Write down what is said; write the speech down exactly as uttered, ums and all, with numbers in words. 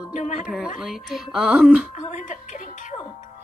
No matter apparently. What I do, Um, I'll end up getting killed.